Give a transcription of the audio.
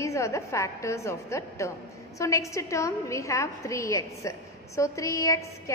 These are the factors of the term. So next term we have 3x. So 3x.